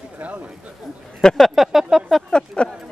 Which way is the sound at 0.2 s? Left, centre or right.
Right.